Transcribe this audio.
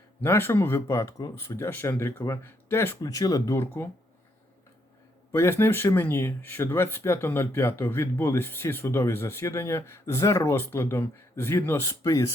В нашому випадку суддя Шендрікова теж включила дурку, пояснивши мені, що 25.05 відбулись всі судові засідання за розкладом згідно списку.